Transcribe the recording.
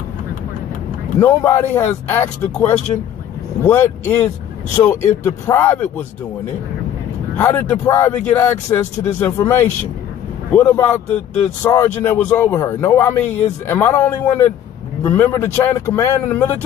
Nobody has asked the question, what is, so if the private was doing it, how did the private get access to this information? What about the sergeant that was over her? No, I mean, am I the only one that remember the chain of command in the military?